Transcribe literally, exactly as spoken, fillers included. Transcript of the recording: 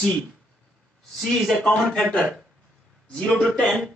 C. C is a common factor. zero to ten.